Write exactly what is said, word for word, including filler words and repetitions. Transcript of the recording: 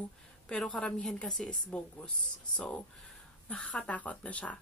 Pero karamihan kasi is bogus. So, nakakatakot na siya.